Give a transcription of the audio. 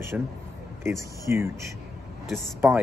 Is huge, despite